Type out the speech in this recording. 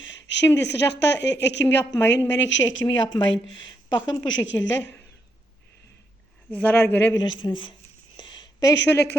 Şimdi sıcakta ekim yapmayın. Menekşe ekimi yapmayın. Bakın bu şekilde zarar görebilirsiniz. Ben şöyle.